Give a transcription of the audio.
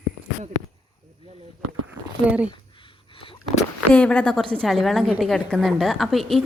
ഇവിടെ കുറച്ച് ചളിവെള്ളം കെട്ടി കിടക്കുന്നുണ്ട്. അപ്പോൾ ഈ